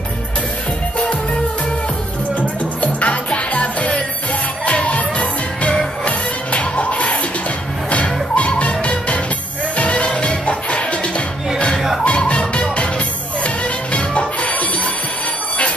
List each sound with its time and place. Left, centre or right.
2.8 s music: left
12.3 s music: left
13.9 s music: left